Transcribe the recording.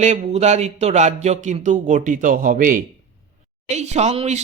বুধাদিত্য রাজ্য কিন্তু গঠিত হবে। এই সংমিশ্রণ।